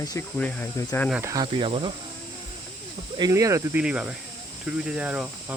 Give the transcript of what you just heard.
ရှိခိုးတဲ့ဟာကိုကြားနာထားပေးတာပေါ့နော်အိမ်လေးကတော့သေးသေးလေးပါပဲ။ထူးထူးခြားခြားတော့ဘာ